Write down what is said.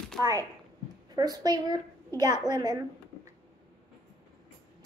Alright, first flavor, we got lemon.